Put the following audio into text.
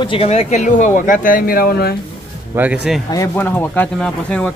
Chica, mira qué lujo aguacate ahí, mira uno, ¿Va que sí? Ahí es buenos aguacates, me va a pasar.